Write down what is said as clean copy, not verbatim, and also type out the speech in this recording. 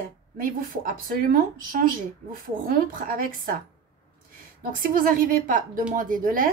Mais il vous faut absolument changer. Il vous faut rompre avec ça. Donc, si vous n'arrivez pas à demander de l'aide,